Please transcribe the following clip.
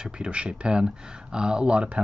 Torpedo shaped pen. A lot of pens.